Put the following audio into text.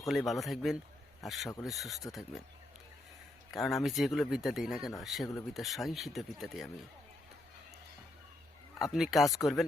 সকলেই ভালো থাকবেন আর সকলে সুস্থ থাকবেন। কারণ আমি যেগুলো বিদ্যা দিই না কেন, সেগুলো বিদ্যা স্বয়ংসিদ্ধ বিদ্যা দিই আমি। আপনি কাজ করবেন।